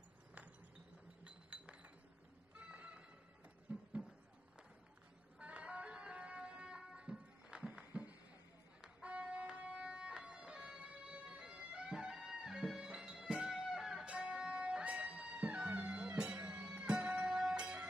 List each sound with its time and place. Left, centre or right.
1.2 s clink: right
2.5 s music: right
3.7 s a sound: right
5.4 s music: right
13.7 s music: centre
14.0 s music: right